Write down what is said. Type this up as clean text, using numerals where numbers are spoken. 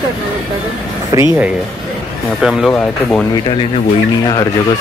Free है ये। यहाँ पे हम लोग आए थे बोर्नवीटा लेने, वही नहीं है, हर जगह।